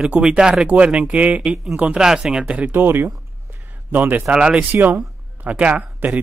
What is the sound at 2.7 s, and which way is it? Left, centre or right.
Speech, right.